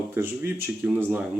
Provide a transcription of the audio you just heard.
Теж віпчиків, не знаю.